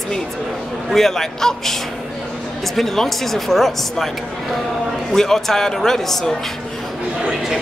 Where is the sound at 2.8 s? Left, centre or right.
Centre.